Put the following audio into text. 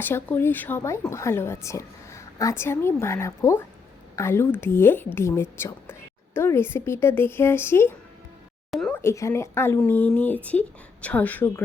আশা করি সবাই ভালো আছেন। আজ আমি বানাবো আলু দিয়ে ডিমের চপ। তো রেসিপিটা দেখে আসি। এখানে আলু নিয়ে নিয়েছি 600 গ্রাম।